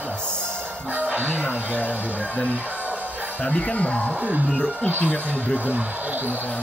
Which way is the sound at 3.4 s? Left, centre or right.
Left.